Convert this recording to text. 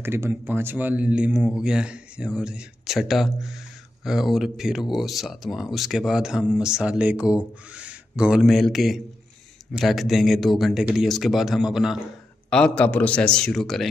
तकरीबन पाँचवा लीमू हो गया है और छठा और फिर वो सातवां। उसके बाद हम मसाले को घोल मेल के रख देंगे 2 घंटे के लिए। उसके बाद हम अपना आग का प्रोसेस शुरू करेंगे।